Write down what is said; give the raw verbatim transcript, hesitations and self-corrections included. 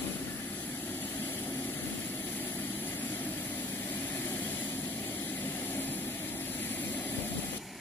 (no speech)